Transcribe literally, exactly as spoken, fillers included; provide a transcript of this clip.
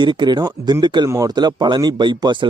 இருக்கிற இடம் திண்டுக்கல் மாவட்டத்தில் பழனி பைபாஸில்.